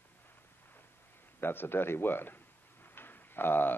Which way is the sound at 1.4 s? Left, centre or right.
Left.